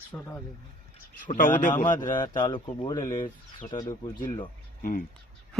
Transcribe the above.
છોટાઉદેપુર. નાના માદરા, તાલુકો બોડેલી, છોટાઉદેપુર જિલ્લો.